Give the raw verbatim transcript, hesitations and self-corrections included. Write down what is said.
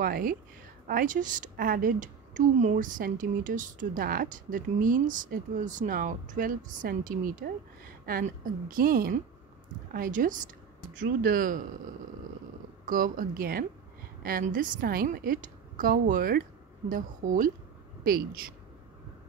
Y, I just added two more centimeters to that. That means it was now twelve centimeter, and again I just drew the curve again, and this time it covered the whole page.